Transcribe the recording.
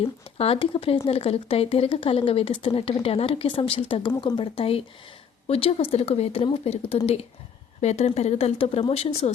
ఆర్థిక ప్రయోజనాలు కలుగుతాయి. దీర్ఘకాలంగా వేధిస్తున్నటువంటి అనారోగ్య సమస్యలు తగ్గుముఖం పడతాయి. ఉద్యోగస్తులకు వేతనము పెరుగుతుంది. వేతనం పెరుగుదలతో ప్రమోషన్స్.